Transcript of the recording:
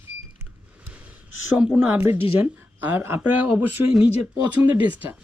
সম্পূর্ণ update design. আর আপনারা অবশ্যই নিজের পছন্দের ড্রেসটা।